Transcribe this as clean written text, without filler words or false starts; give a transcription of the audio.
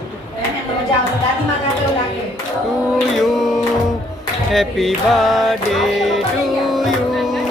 એને તો મજા આવશે, દાદીમાં ગાતે એવું લાગે. To you, happy birthday to you.